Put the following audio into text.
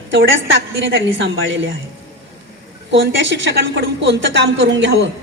तेवढ्याच ताकदीने त्यांनी सांभाळलेले आहे. कोणत्या शिक्षकांकडून कोणतं काम करून घ्यावं.